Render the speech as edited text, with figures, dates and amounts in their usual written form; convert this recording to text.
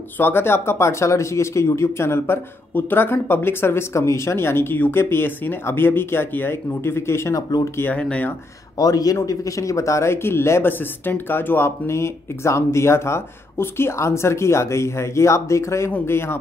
स्वागत है आपका पाठशाला ऋषिकेश के यूट्यूब चैनल पर। उत्तराखंड public service commission यानी कि यूकेपीएससी ने अभी अभी क्या किया है, एक नोटिफिकेशन अपलोड किया है नया, और ये नोटिफिकेशन ये बता रहा है कि लैब असिस्टेंट का जो आपने एग्जाम दिया था उसकी आंसर की आ गई है। ये आप देख रहे होंगे यहाँ।